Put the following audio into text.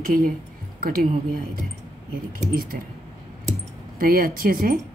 देखिए ये कटिंग हो गया इधर, ये देखिए इस तरह। तो ये अच्छे से।